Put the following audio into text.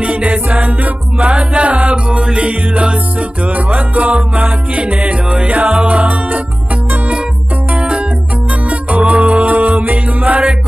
Ninde sanduk mar dhahabu lilo suto rwako makineno yawa. Oh, min mare.